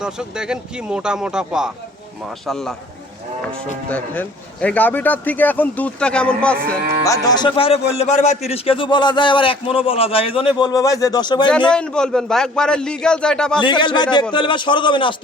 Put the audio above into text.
দর্শক দেখেন কি মোটা মোটা পা, মাশাআল্লাহ। দর্শক দেখেন এই গাভীটার থেকে এখন দুধটা কেমন পাচ্ছেন? ভাই দর্শক ভাইরে বললে পারে ভাই 30 কেজি বলা যায়, আবার এক মনও বলা যায়। এই জন্যই বলবো ভাই যে দর্শক ভাই জেনুইন বলবেন ভাই, একবারে লিগ্যাল যেটা পাচ্ছেন সেটা লিগ্যাল ভাই দেখতে হলে ভাই সরজমিনে আসতে।